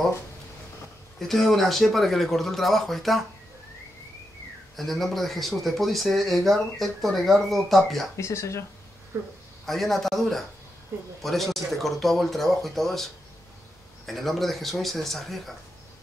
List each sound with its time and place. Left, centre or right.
1.2 s speech: centre
4.7 s speech: centre
8.2 s speech: left
9.7 s speech: centre